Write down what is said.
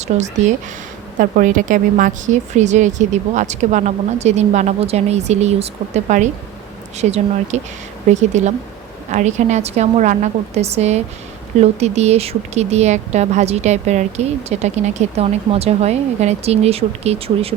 Toss দিয়ে তারপর এটাকে আমি মাখিয়ে ফ্রিজে রেখে দিব। আজকে বানাবো না, যেদিন বানাবো যেন ইজিলি ইউজ করতে পারি সেজন্য আর কি রেখে দিলাম। আর এখানে আজকে আম্মু রান্না করতেছে লতি দিয়ে শুটকি দিয়ে একটা ভাজি টাইপের আর কি, যেটা কিনা খেতে অনেক মজা হয়। এখানে চিংড়ি শুটকি, ছুরি।